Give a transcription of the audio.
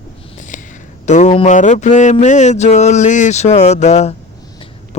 তোমার প্রেমে জ্বলি সদা।